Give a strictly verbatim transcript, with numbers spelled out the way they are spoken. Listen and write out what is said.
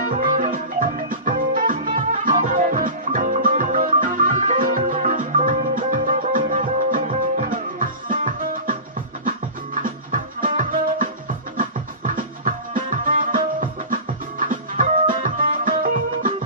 (no speech)